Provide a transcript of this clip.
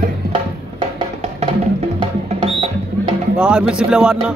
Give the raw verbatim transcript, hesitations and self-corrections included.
Waaw, arbitre sifflé waat na.